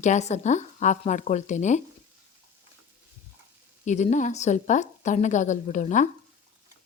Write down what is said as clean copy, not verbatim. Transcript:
ಗ್ಯಾಸನ್ನು ಆಫ್ ಮಾಡ್ಕೊಳ್ತೇನೆ. ಇದನ್ನು ಸ್ವಲ್ಪ ತಣ್ಣಗಾಗಲು ಬಿಡೋಣ.